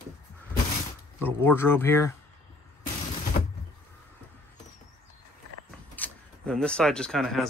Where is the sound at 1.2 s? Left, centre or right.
Centre.